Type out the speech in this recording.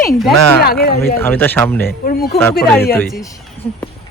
না, আমি তো সামনে, ওর মুখোমুখি দাঁড়িয়ে আছিস।